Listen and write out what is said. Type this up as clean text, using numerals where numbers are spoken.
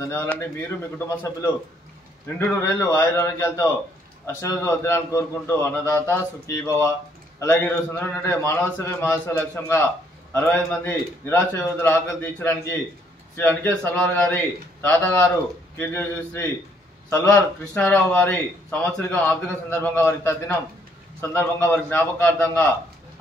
ధన్యవాదాలండి. మీరు మీ కుటుంబ సభ్యులు నిండు నూరేళ్లు ఆయురారోగ్యాలతో అశ్వతో వద్దాలని కోరుకుంటూ అన్నదాత సుఖీభవ. అలాగే ఈరోజు సందర్భం ఏంటంటే మానవ సేవే మానవ లక్ష్యంగా 65 మంది నిరాశ యువతుల ఆకలి తీర్చడానికి శ్రీ అనికేత్ సల్వార్ గారి తాతగారు కీర్తి శ్రీ సల్వార్ కృష్ణారావు గారి సంవత్సరికం ఆర్థిక సందర్భంగా వారి తద్దినం సందర్భంగా వారి జ్ఞాపకార్థంగా.